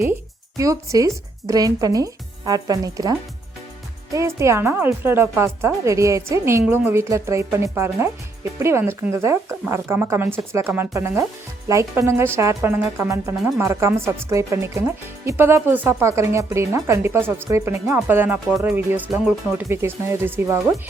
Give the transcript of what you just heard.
Cube cheese grind பண்ணி add பண்ணிக்கிறேன். டேஸ்டியான Alfredo pasta ready ஆயிடுச்சு. நீங்களும் உங்கள் வீட்டில் ட்ரை பண்ணி பாருங்கள். எப்படி வந்திருக்குங்கிறத மறக்காமல் கமெண்ட் செக்ஷனில் கமெண்ட் பண்ணுங்கள். லைக் பண்ணுங்கள், ஷேர் பண்ணுங்கள், கமெண்ட் பண்ணுங்கள். மறக்காமல் சப்ஸ்கிரைப் பண்ணிக்கோங்க. இப்போ தான் புதுசாக பார்க்குறீங்க அப்படின்னா கண்டிப்பாக சப்ஸ்கிரைப் பண்ணிக்கோங்க. அப்போ தான் நான் போடுற வீடியோஸில் உங்களுக்கு நோட்டிஃபிகேஷன் ரிசீவ் ஆகும்.